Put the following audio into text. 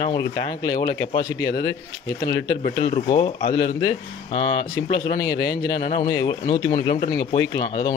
உங்களுக்கு டேங்க்கில் எவ்வளோ கெப்பாசிட்டி, அதாவது எத்தனை லிட்டர் பெட்ரோல் இருக்கோ அதுலேருந்து சிம்பிளாக சொல்ல நீங்கள் ரேஞ்சுனா என்னென்னா இன்னும் 103 கிலோமீட்டர் நீங்கள் போய்க்கலாம். அதாவது.